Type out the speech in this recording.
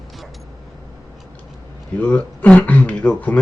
이거 구매.